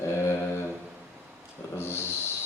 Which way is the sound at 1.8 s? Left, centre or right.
Left.